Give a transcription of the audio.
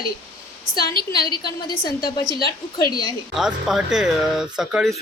स्थानिक नागरिकांमध्ये संतापाची लाट उखळली आहे. आज पहाटे सकाळी.